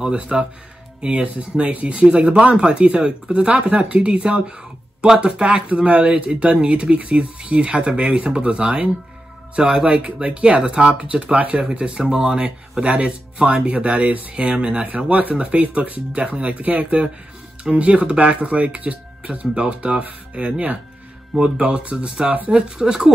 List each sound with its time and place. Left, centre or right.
0.0 s speech: centre